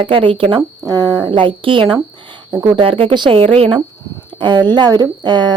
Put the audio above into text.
അറിയിക്കണം, ലൈക്ക് ചെയ്യണം, കൂട്ടുകാർക്കൊക്കെ ഷെയർ ചെയ്യണം. എല്ലാവരും.